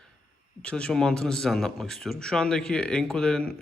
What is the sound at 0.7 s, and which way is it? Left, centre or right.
Speech, centre.